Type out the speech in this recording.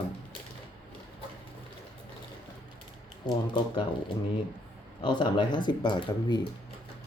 ความเก่าๆองค์นี้ เอา350 บาทครับพี่